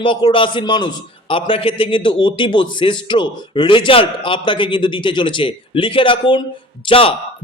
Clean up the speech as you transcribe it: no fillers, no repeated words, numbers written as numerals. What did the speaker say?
মকর রাশির মানুষ, আপনার ক্ষেত্রে কিন্তু অতীব শ্রেষ্ঠ রেজাল্ট আপনাকে কিন্তু দিতে চলেছে। লিখে রাখুন, যা।